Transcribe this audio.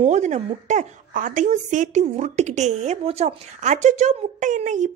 மோதின முட்டை அதையும் சேர்த்து உருட்டிக்கிட்டே போச்சாம். அச்சச்சோ, முட்டை என்ன?